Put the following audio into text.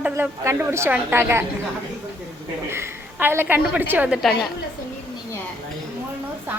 அதில் கண்டுபிடிச்சி வந்துட்டாங்க. அதில் கண்டுபிடிச்சி வந்துட்டாங்க. சொல்லியிருந்தீங்க 300.